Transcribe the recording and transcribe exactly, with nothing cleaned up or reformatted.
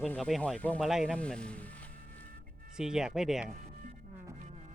พิ่นก็ไปห้อยพวงมาลัยน้ำนั่น สี่แยกไฟแดง อืม